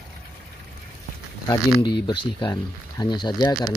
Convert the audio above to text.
Rajin dibersihkan. Hanya saja karena